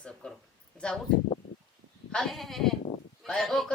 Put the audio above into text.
करू जा, उठ. हल. काय हो?